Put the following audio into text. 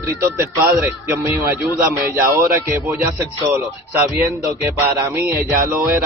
Gritos del Padre, Dios mío, ayúdame, y ahora que voy a hacer solo, sabiendo que para mí ella lo era.